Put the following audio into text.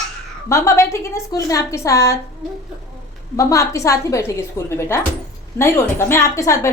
Mamma बैठेगी ना school में आपके साथ? मम्मा आपके साथ ही बैठेगी स्कूल में बेटा, नहीं रोने का, मैं आपके साथ बैठ।